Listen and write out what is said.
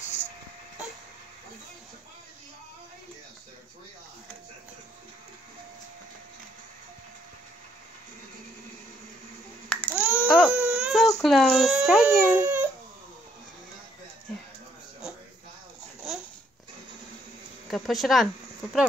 I'd like to buy the eye. Yes, there are three eyes. Oh, so close. Try again. Not that time. I'm sorry. Kyle, it's your turn. Go push it on. Flip it over.